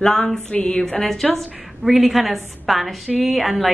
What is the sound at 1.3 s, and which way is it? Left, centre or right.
A woman's voice, centre.